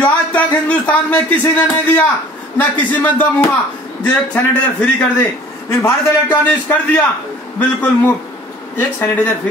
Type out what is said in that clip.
जो आज तक हिंदुस्तान में किसी ने नहीं दिया, ना किसी में दम हुआ जो एक सैनिटाइजर फ्री कर दे। लेकिन भारत इलेक्ट्रॉनिक्स कर दिया बिल्कुल मुफ्त, एक सैनिटाइजर फ्री।